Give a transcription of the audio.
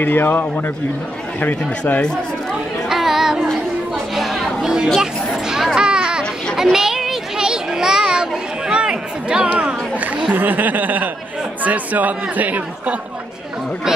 ADL, I wonder if you have anything to say. Yes. Mary Kate loves hearts dog. Says so on the table. Okay.